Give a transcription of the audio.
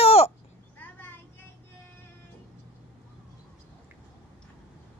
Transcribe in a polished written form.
Bye-bye, JJ!